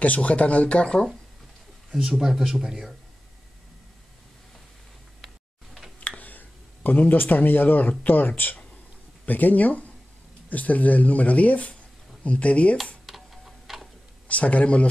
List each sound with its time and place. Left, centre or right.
0.0 s speech: left
0.8 s speech: centre
5.9 s a sound: left
8.0 s speech: left
13.0 s tick-tock: centre
14.2 s speech: left